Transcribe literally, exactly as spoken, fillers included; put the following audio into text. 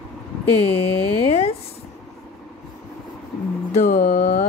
Is the.